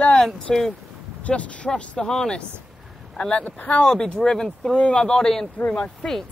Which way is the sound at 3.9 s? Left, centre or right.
Centre.